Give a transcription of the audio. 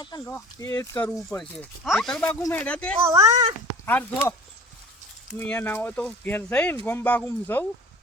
એ જ કરવું પડશે. ખેતર બાગુ મેળ્યા તે. ઓવા. હાર જો, હું અહીંયા ના હોય તો ઘેર જઈને ગોમ બાગુમ જઉં.